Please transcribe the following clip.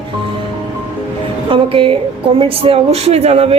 আমাকে কমেন্টসে অবশ্যই জানাবে।